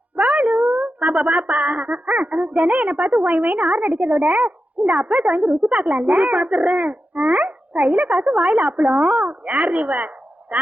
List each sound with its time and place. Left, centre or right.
0.2 s speech: right